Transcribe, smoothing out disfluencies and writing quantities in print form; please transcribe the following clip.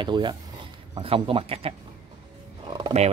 Tôi á mà không có mặt cắt á, bèo.